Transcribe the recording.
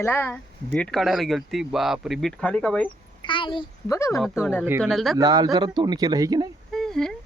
Beat काढायला गेलती. बापरे, बीट खाली का बाई? खाली. बघा म्हणा. तोंडाला बापू, हे तोंडाला दाखव. लाल जरा तोंड केलं आहे की नाही?